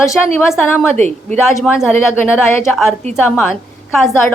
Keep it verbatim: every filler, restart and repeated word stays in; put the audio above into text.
वर्षा निवासस्थानामध्ये विराजमान झालेल्या गणरायाच्या आरतीचा मान खासदार.